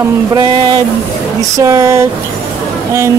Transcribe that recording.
Bread, dessert, and